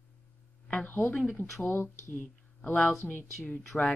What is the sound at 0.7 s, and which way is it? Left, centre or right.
Speech, left.